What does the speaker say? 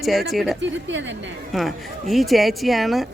ചേച്ചിയുടെ ഈ ചേച്ചിയാണ്.